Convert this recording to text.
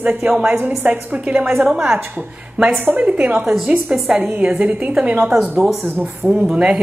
Esse daqui é o mais unissex porque ele é mais aromático. Mas como ele tem notas de especiarias, ele tem também notas doces no fundo, né?